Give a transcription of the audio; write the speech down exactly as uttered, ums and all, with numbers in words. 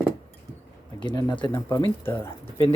Lagyan na natin ng paminta. Depende.